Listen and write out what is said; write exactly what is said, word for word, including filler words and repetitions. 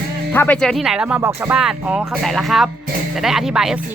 ถ้าไปเจอที่ไหนแล้วมาบอกชาวบ้าน อ๋อ เข้าใจแล้วครับ จะได้อธิบาย FC.